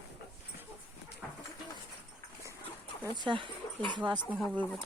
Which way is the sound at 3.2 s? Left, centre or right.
Right.